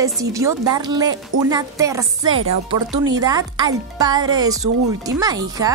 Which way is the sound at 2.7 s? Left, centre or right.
Centre.